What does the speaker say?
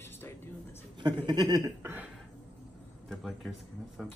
Should start doing this every day. They're like, your skin is so